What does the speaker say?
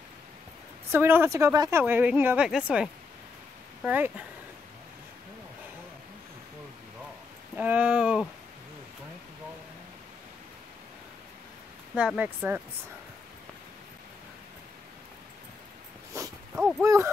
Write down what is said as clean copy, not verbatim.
So we don't have to go back that way. We can go back this way. Right? Oh. That makes sense. Oh, woo.